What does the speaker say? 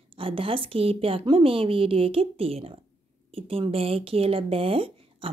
අදහස් කීපයක්ම මේ වීඩියෝ එකෙත් තියෙනවා. ඉතින් බෑ කියලා බෑ.